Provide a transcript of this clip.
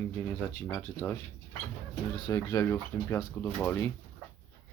Nigdzie nie zacina czy coś. Że sobie grzebią w tym piasku do woli.